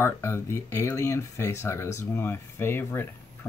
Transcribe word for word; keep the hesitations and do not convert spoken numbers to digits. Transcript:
Part of the Alien Facehugger. This is one of my favorite